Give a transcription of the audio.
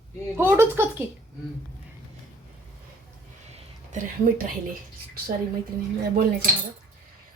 हो, डुचकच की. तर मीठ राहिले. सॉरी मैत्रिणी, बोलण्याच्या नादात.